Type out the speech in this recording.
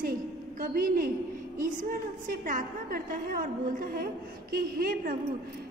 कवि ने ईश्वर से प्रार्थना करता है और बोलता है कि हे प्रभु,